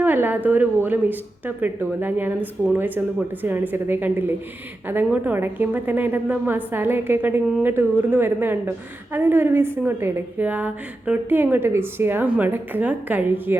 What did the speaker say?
ഇഷ്ടമല്ലാത്തവർ പോലും ഇഷ്ടപ്പെട്ടു. എന്താ ഞാനൊന്ന് സ്പൂൺ വെച്ചൊന്ന് പൊട്ടിച്ച് കാണിച്ചിരുന്നേ, കണ്ടില്ലേ? അതങ്ങോട്ട് ഉടയ്ക്കുമ്പോൾ തന്നെ അതിന്റെ അകത്ത് മസാലയൊക്കെ കൊണ്ട് ഇങ്ങോട്ട് ഊർന്ന് വരുന്ന കണ്ടോ? അതിന്റെ ഒരു പീസ് ഇങ്ങോട്ട് എടുക്കുക, റൊട്ടി അങ്ങോട്ട് വീശുക, മടക്കുക, കഴിക്കുക.